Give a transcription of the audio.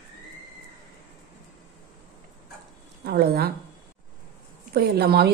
அவ்வளோதான். இப்போ எல்லா மாவையும்.